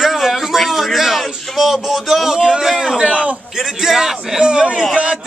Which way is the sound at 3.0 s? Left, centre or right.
Right.